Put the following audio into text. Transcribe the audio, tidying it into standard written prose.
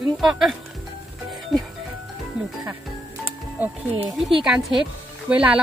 ดึงออกอ่ะ เดี๋ยว หลุดค่ะ โอเควิธีการเช็คเวลาเรา